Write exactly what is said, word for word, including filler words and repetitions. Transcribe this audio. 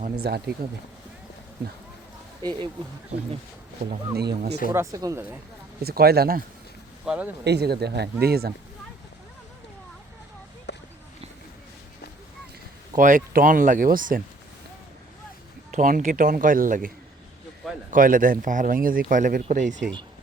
মানে যা ঠিক হবে না। পোলাপান ইয়ং আছে। আছে কোন জায়গায়? এই যে কয়লা না, এই জায়গাতে হয়, দিয়ে যান। কয়েক টন লাগে বুঝছেন, টন কি টন কয়লা লাগে। কয়লা দেখেন পাহাড় ভেঙে যে কয়লা বের করে এসে।